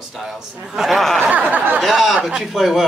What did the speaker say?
Styles. Yeah, but you play well.